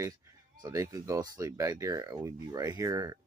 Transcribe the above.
So they could go sleep back there, and we'd be right here.